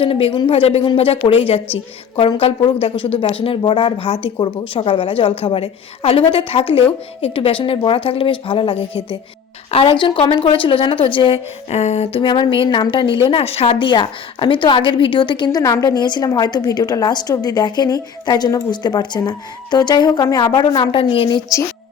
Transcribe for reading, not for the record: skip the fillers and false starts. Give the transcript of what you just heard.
জন্য বেগুন ভাজা বেগুন ভাজা করেই যাচ্ছি। গরমকাল পড়ুক, দেখো শুধু বেসনের বড়া আর ভাতই করব সকালবেলা জলখাবারে। আলু ভাতে থাকলেও একটু বেসনের বড়া থাকলে বেশ ভালো লাগে খেতে। আর একজন কমেন্ট করেছিল জানো তো যে তুমি আমার মেয়ের নামটা নিলে না, সাদিয়া। আমি তো আগের ভিডিওতে কিন্তু নামটা নিয়েছিলাম, হয়তো ভিডিওটা লাস্ট অবধি দেখেনি, তাই জন্য বুঝতে পারছে না। তো যাই হোক, আমি আবারও নামটা নিয়ে নিচ্ছি।